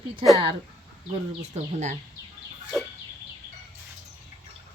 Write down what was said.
পিঠা আর গরুর গোস্ত ভুনা।